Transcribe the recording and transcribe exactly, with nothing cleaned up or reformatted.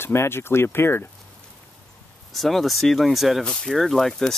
Magically appeared. Some of the seedlings that have appeared, like this